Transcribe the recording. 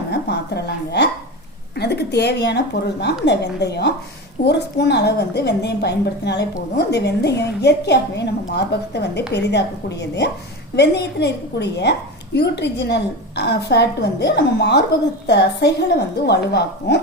நம்ம பார்த்துடலாங்க. அதுக்கு தேவையான பொருள் தான் இந்த வெந்தயம். ஒரு ஸ்பூன் அளவு வந்து வெந்தயம் பயன்படுத்தினாலே போதும். இந்த வெந்தயம் இயற்கையாகவே நம்ம மார்பகத்தை வந்து பெரிதாக்கக்கூடியது. வெந்தயத்தில் இருக்கக்கூடிய நியூட்ரிஜினல் ஃபேட் வந்து நம்ம மார்பகத்தை தசைகளை வந்து வலுவாக்கும்.